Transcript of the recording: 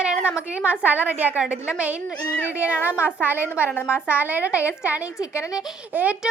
അങ്ങനെയാണ് നമുക്കിനി മസാല റെഡിയാക്കാനുണ്ട്. ഇതിലെ മെയിൻ ഇൻഗ്രീഡിയന്റ് ആണ് മസാല എന്ന് പറയുന്നത്. മസാലയുടെ ടേസ്റ്റാണ് ഈ ചിക്കനിന് ഏറ്റവും.